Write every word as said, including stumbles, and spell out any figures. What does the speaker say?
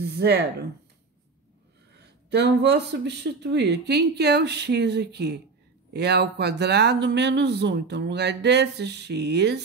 Zero. Então, vou substituir. Quem que é o x aqui? É A ao quadrado menos um. Então, no lugar desse x,